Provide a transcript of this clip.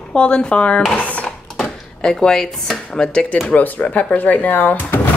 Walden Farms, egg whites. I'm addicted to roasted red peppers right now.